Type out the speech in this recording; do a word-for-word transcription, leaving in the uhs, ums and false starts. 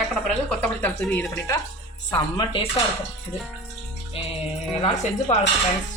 இறக்கின பிறகு கொத்தமல்லி தழை தூவி இது பண்ணிட்டா செம்ம டேஸ்ட்டாக இருக்கும் இது. எல்லோரும் செஞ்சு பாருங்கள் ஃப்ரெண்ட்ஸ்.